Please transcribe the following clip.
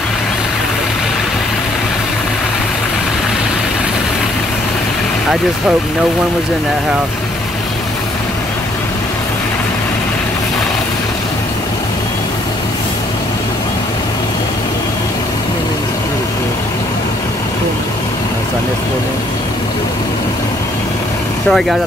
I just hope no one was in that house. How many minutes is it? 4 minutes. Oh, so I missed 4 minutes. Sorry guys.